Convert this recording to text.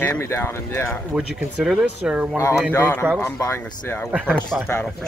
Hand-me-down, and yeah. Would you consider this or one of the Engage paddles? I'm buying this, yeah. I will purchase this paddle for